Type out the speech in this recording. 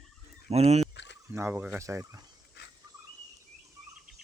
म्हणून हा बघा कसा आहे तो.